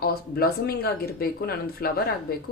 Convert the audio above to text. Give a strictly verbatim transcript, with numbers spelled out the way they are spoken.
Blossoming ಆಗಿರಬೇಕು, ನಾನೊಂದು flower ಆಗಬೇಕು.